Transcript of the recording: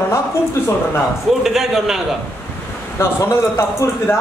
கூப்பிட்டு சொல்றேனா? கூப்பிட்டு தான் சொன்னாங்க. நான் சொன்னதுல தப்பு இருக்குதா?